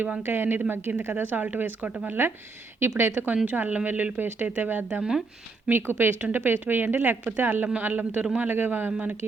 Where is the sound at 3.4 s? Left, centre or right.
Right.